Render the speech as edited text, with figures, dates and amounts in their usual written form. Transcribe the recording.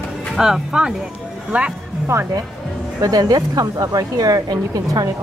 Fondant, black fondant. But then this comes up right here and you can turn it